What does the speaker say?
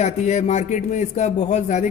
आती है। मार्केट में इसका बहुत ज़्यादा।